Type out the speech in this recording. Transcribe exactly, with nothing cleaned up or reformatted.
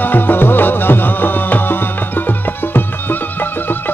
दो दमान।